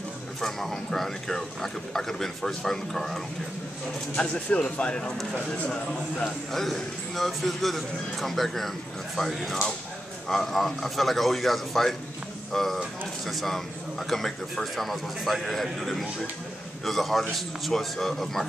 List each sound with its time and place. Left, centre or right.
0.4 s speech: centre
4.2 s speech: left
6.5 s a man's voice: centre